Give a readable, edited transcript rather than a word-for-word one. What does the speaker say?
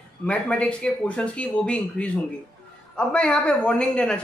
Mathematics के questions की वो भी इंक्रीज होंगी। अब मैं यहाँ पे वार्निंग देना